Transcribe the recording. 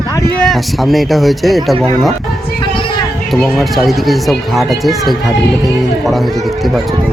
আর সামনে এটা হয়েছে, এটা গঙ্গা। তো গঙ্গার চারিদিকে যেসব ঘাট আছে সেই ঘাটগুলোকে করা হয়েছে, দেখতে পাচ্ছ তোমরা।